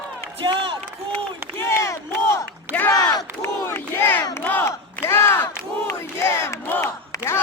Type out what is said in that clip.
Дякуємо! Дякуємо! Дякуємо!